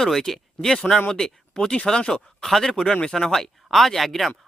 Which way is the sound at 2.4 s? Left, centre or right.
Centre.